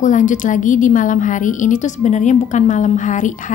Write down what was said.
Aku lanjut lagi di malam hari. Ini tuh sebenarnya bukan malam hari.